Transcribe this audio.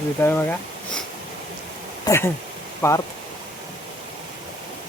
मित्रांनो बघा, पार्थ.